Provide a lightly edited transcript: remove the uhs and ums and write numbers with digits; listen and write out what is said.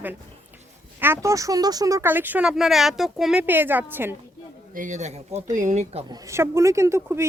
এত সুন্দর সুন্দর কালেকশন আপনারা এত কমে পেয়ে যাচ্ছেন। এই যে দেখেন কত ইউনিক কাপড়। সবগুলোই কিন্তু খুবই।